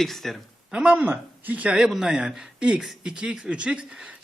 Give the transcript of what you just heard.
X derim. Tamam mı? Hikaye bundan yani. X, 2x, 3x.